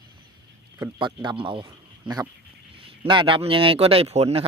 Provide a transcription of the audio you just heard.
เพิ่นปักดำเอานะครับ หน้าดำยังไงก็ได้ผลนะครับ